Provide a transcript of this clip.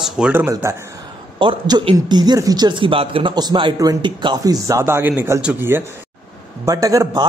Holder मिलता है। और जो इंटीरियर फीचर्स की बात करें ना, उसमें i20 काफी ज्यादा आगे निकल चुकी है। बट अगर बात